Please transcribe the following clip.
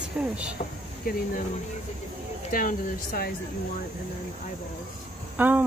Fish. Getting them down to the size that you want, and then eyeballs. Oh.